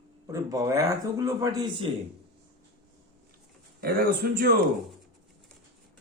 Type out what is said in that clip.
ওরে বাবা, এতগুলো পাঠিয়েছে। এই দেখো, শুনছো?